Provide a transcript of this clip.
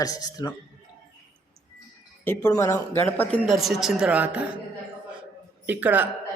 దర్శిస్తున్నాం. ఇప్పుడు మనం గణపతిని దర్శించిన తర్వాత ఇక్కడ.